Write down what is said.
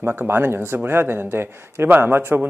그만큼 많은 연습을 해야 되는데 일반 아마추어.